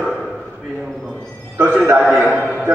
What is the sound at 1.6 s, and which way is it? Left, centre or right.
Speech, right.